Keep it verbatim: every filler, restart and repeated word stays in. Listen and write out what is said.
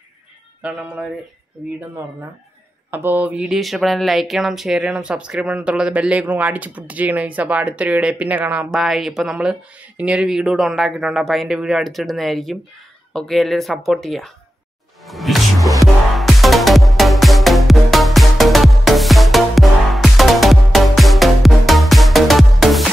അതാണ് നമ്മളൊരു വീടെന്ന് പറഞ്ഞാൽ. അപ്പോൾ വീഡിയോ ഇഷ്ടപ്പെടാൻ ലൈക്ക് ചെയ്യണം, ഷെയർ ചെയ്യണം, സബ്സ്ക്രൈബ് ചെയ്യണം എന്നുള്ളത് ബെല്ലൈക്കണും അടിച്ച് പൊട്ടിച്ച് ചെയ്യണം ഗൈസ്. അപ്പോൾ അടുത്തൊരു വീഡിയോ പിന്നെ കാണാം, ബൈ. ഇപ്പോൾ നമ്മൾ ഇനിയൊരു വീട് കൂടെ ഉണ്ടാക്കിയിട്ടുണ്ട്, അപ്പോൾ അതിന്റെ വീഡിയോ അടുത്തിടുന്നതായിരിക്കും. ഓക്കെ, എല്ലാവരും സപ്പോർട്ട് ചെയ്യുക.